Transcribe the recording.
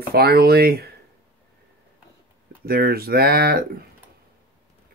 Finally, there's that.